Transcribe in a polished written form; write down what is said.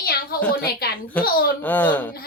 หยังเขาโอนให้กันคือโอน เออ โอน